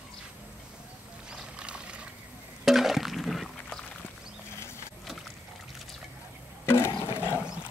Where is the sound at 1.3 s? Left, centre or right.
Centre.